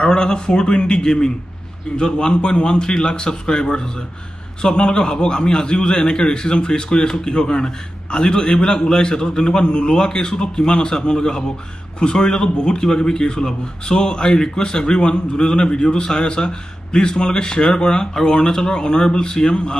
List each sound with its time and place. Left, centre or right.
0.0 s a man's voice: left